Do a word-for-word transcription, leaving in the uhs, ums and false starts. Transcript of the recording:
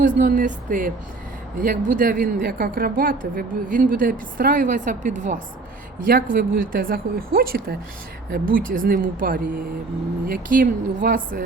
Нести. Як буде він як акробат, ви бу- він буде підстраюватися під вас. Як ви будете захо- хочете е, бути з ним у парі, м, які у вас.